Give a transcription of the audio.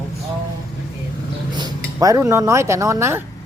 วัยรุ่นนอนน้อยแต่นอนนะ